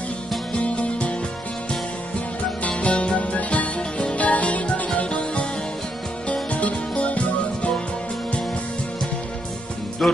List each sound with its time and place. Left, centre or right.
0.6 s music: left
2.8 s music: left
10.0 s music: centre